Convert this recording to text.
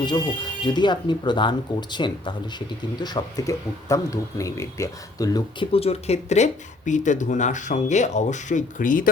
পুজো হোক, যদি আপনি প্রদান করছেন তাহলে সেটি কিন্তু সবথেকে উত্তম ধূপ নৈবেদ্য। তো লক্ষ্মী পুজোর ক্ষেত্রে পীত ধুনার সঙ্গে অবশ্যই ঘৃত।